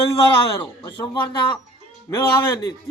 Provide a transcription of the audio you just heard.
રવિવાર આવેલો, પછી સોમવારના મેળો આવે નહીં.